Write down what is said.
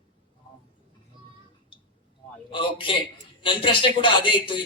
Okay, ನನ್ ಪ್ರಶ್ನೆ ಕೂಡ ಅದೇ ಇತ್ತು.